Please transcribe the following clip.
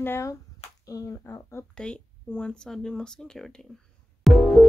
Now, and I'll update once I do my skincare routine.